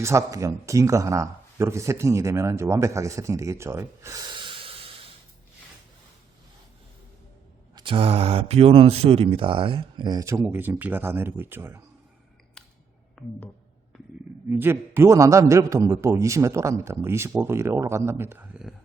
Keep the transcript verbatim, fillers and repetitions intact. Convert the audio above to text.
직사각형 긴 거 하나 이렇게 세팅이 되면 이제 완벽하게 세팅이 되겠죠. 자, 비 오는 수요일입니다. 예, 전국에 지금 비가 다 내리고 있죠. 뭐, 이제 비 오고 난 다음에 내일부터 뭐 또 이십 몇 도랍니다. 뭐 이십오 도 이래 올라간답니다. 예.